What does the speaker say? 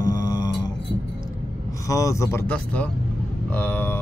ښه زبردست.